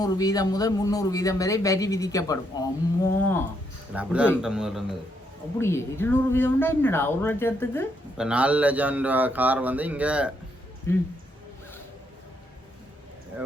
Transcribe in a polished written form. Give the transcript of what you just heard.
வீதம் முதல் 300% வரை வரி விதிக்கப்படும். அம்மா. அப்படிதான் முதல்ல இருந்தது. அப்படியே 200 வீதம்னா என்னடா 1 லட்சத்துக்கு? இப்போ 4 லட்சம் ரூபா கார் வந்து இங்கே.